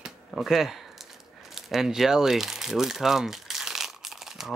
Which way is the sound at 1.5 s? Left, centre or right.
Centre.